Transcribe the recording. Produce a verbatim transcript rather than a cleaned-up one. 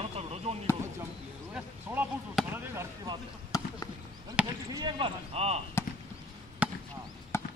तगड़ो zone नहीं को सोलह फुट उछला दे घर की बात। एक बार। हाँ।